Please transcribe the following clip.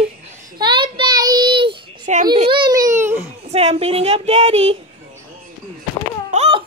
Hi, buddy. Say I'm beating up Daddy. Oh!